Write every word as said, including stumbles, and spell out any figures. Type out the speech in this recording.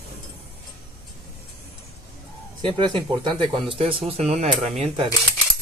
Siempre es importante cuando ustedes usen una herramienta de,